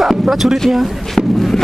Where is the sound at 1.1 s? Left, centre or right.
Centre.